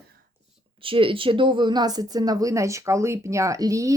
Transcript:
Чудовий у нас це новиночка липня.